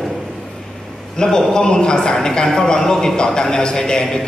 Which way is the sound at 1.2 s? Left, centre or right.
Centre.